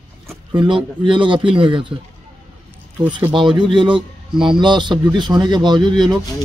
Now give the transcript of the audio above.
तो ये लोग अपील में गए थे, तो उसके बावजूद ये लोग मामला सब जुडिस होने के बावजूद ये लोग।